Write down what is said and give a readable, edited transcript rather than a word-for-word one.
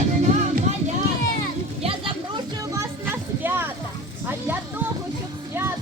Малята, я запрошую вас на свято. А для того, щоб свято